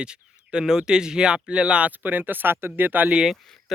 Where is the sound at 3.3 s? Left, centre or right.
Centre.